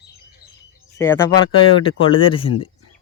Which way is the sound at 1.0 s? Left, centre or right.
Centre.